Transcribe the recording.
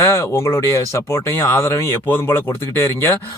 உங்களுடைய சப்போர்ட்டையும் ஆதரவையும் எப்போதும் போல கொடுத்துக்கிட்டே இருங்க.